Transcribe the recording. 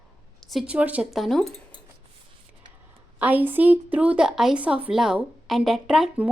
Switch word చెప్తాను. I see through the eyes of love and attract.